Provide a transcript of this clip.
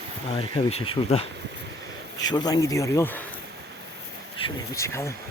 Harika bir şey şurada. Şuradan gidiyor yol. Şuraya bir çıkalım.